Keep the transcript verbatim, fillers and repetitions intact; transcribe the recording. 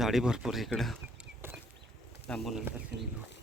झाडी भरपूर इकडं. लांबून.